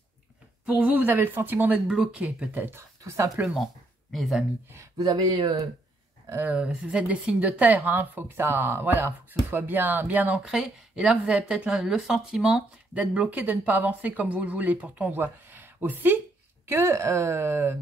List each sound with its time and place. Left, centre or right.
0.7 s speech: right
1.9 s a woman's voice: centre
2.5 s speech: right
3.0 s speech: right
4.1 s speech: centre
4.9 s speech: right
6.4 s a woman's voice: centre
10.5 s a woman's voice: centre
12.9 s speech: centre; by 17.7 s right